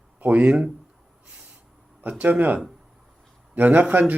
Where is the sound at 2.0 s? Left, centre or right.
Right.